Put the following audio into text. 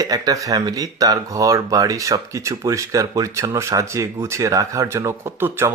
একটা ফ্যামিলি তার ঘর বাড়ি সবকিছু পরিষ্কার পরিচ্ছন্ন সাজিয়ে গুছিয়ে রাখার জন্য কত।